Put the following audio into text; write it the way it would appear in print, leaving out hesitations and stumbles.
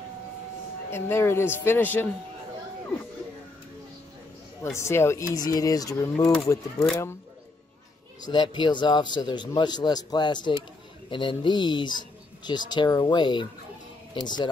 And there it is finishing. Let's see how easy it is to remove with the brim. So that peels off, so there's much less plastic. And then these just tear away instead of